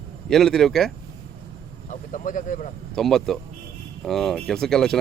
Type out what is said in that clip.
ಏನು ಹೇಳ್ತೀರಿ ಅವಕ್ಕೆ? ಅವಕ್ಕೆ 90 ಹೇಳ್ತದೆ ಮೇಡಮ್. 90. ಹಾಂ, ಕೆಲಸಕ್ಕೆಲ್ಲ ಚೆನ್ನಾಗಿ.